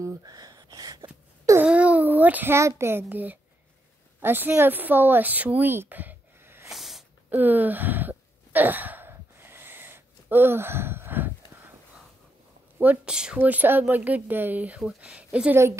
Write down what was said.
What happened? I think I fall asleep. What's up my good day? Is it a